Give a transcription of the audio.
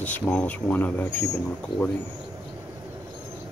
The smallest one I've actually been recording.